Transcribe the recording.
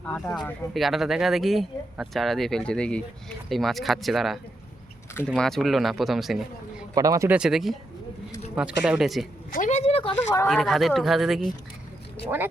এই আটাটা দেখা দেখি। আচ্ছা, আটা দিয়ে ফেলছে দেখি। এই মাছ খাচ্ছে তারা, কিন্তু মাছ উঠলো না প্রথম শ্রেণী। কটা মাছ উঠেছে দেখি, মাছ কটা উঠেছে? ওই মাছগুলো কত বড় বড়। এই খাদে একটু খাদে দেখি। অনেক।